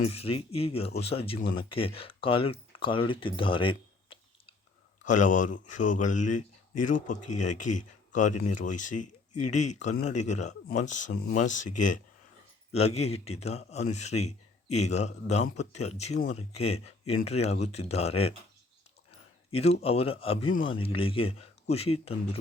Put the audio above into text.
ಅನುಶ್ರೀ ಈಗ ಹೊಸ ಜೀವನಕ್ಕೆ ಕಾಲಿಡುತ್ತಿದ್ದಾರೆ. ಹಲವಾರು ಶೋಗಳಲ್ಲಿ ನಿರೂಪಕಿಯಾಗಿ ಕಾರ್ಯನಿರ್ವಹಿಸಿ ಇಡೀ ಕನ್ನಡಿಗರ ಮನಸ್ಸಿಗೆ ಲಗ್ಗೆ ಇಟ್ಟಿದ್ದ ಅನುಶ್ರೀ ಈಗ ದಾಂಪತ್ಯ ಜೀವನಕ್ಕೆ ಎಂಟ್ರಿ ಆಗುತ್ತಿದ್ದಾರೆ. ಇದು ಅವರ ಅಭಿಮಾನಿಗಳಿಗೆ ಖುಷಿ ತಂದಿರುವ.